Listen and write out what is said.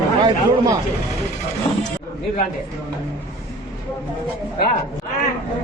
చూడమా. మీరు రండి.